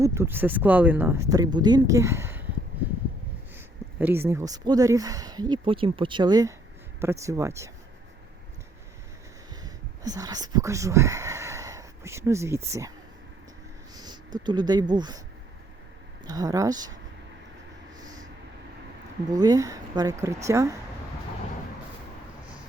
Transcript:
Тут все склали на три будинки різних господарів і потім почали працювати. Зараз покажу. Почну звідси. Тут у людей був гараж, були перекриття.